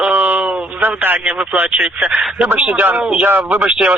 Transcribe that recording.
Завдання виплачується. Вибачте, Діан, я вас.